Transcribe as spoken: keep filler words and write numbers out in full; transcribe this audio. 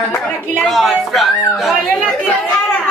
Aquí la ¿Cuál es la tiradera?